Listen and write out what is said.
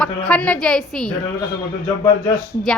मक्खन जैसी. जेठालाल कसं बोलतो? जबरदस्त.